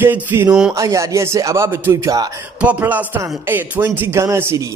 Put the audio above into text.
Gate fee no ayɛ adeɛ sɛ aba abɛtɔ dwa. Popular stand ɛyɛ 20 Ghana cedi.